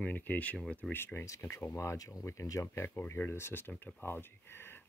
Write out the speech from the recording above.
Communication with the restraints control module. We can jump back over here to the system topology.